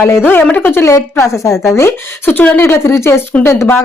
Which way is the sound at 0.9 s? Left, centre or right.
Left.